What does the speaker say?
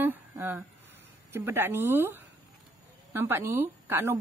Ha, cempedak ni. Nampak ni, Kak Noh.